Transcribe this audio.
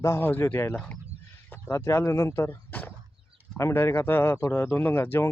10 वाजले होते यायला. रात्री आल्यानंतर आम्ही डायरेक्ट आता थोडं दोन दोन घास जेवण.